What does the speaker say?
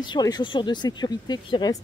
Sur les chaussures de sécurité qui restent.